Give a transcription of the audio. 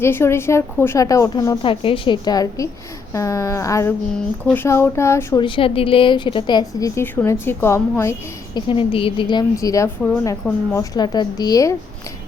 যে সরিষার খোসাটা ওঠানো থাকে সেটা আর কি। আর খোসা ওঠা সরিষা দিলে সেটাতে অ্যাসিডিটি শুনেছি কম হয়। এখানে দিয়ে দিলাম জিরা ফোড়ন। এখন মশলাটা দিয়ে।